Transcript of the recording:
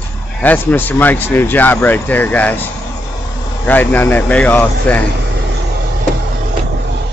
That's Mr. Mike's new job right there, guys. Riding on that big old thing.